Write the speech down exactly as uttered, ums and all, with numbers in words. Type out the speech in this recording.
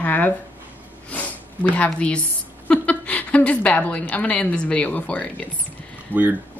Have, we have these, I'm just babbling. I'm gonna end this video before it gets weird.